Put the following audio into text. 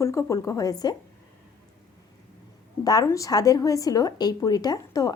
ফুলকো ফুলকো হয়েছে। দারুণ স্বাদের হয়েছিল এই পুরিটা। তো।